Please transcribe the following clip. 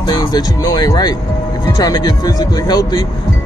Things that you know ain't right. If you're trying to get physically healthy,